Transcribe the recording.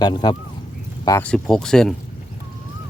กันครับ ปาก 16 เซน